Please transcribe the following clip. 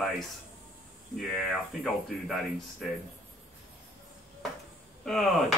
Base. Yeah, I think I'll do that instead. Oh,